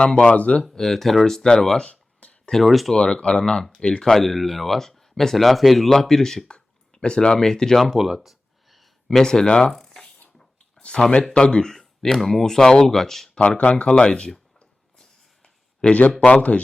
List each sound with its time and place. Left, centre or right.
0.2 s speech: left
0.7 s speech: centre
2.5 s speech: centre
2.9 s speech: centre
4.1 s speech: centre
9.0 s speech: centre
10.3 s a sound: centre
11.0 s speech: left
13.7 s speech: left
15.8 s speech: centre
16.2 s speech: left